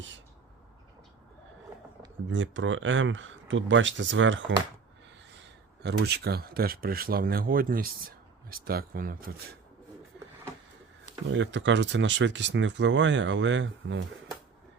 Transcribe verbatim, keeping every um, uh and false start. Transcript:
Дніпро М. Тут, бачите, зверху ручка теж прийшла в негодність. Ось так воно тут. Ну, як то кажуть, це на швидкість не впливає, але, ну,